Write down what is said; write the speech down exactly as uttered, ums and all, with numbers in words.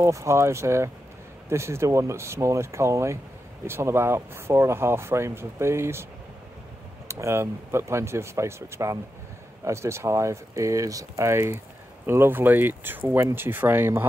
Four hives here. This is the one that's the smallest colony. It's on about four and a half frames of bees, um, but plenty of space to expand, as this hive is a lovely twenty frame hive.